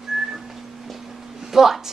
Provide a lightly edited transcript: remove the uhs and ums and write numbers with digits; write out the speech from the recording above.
But